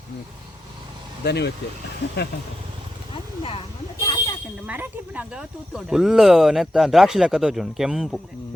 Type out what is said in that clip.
ದನಿ. ಫುಲ್ ನೆತ್ತ ದ್ರಾಕ್ಷಿ ಲೆಕ್ಕ ತೋಜುಂಡು ಕೆಂಪು.